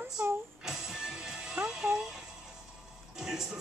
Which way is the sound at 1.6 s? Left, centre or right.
Right.